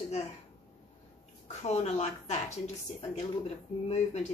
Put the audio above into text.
To the corner like that and just see if I can get a little bit of movement.